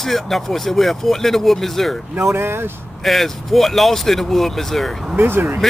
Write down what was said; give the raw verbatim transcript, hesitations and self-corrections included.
Not Fort Sill, we're at Fort Leonard Wood, Missouri. Known as? As Fort Lost in the Wood, Missouri. Misery.